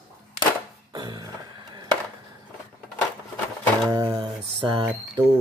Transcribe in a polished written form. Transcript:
Ada satu.